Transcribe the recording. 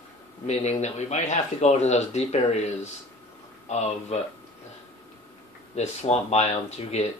Meaning that we might have to go into those deep areas of this swamp biome to get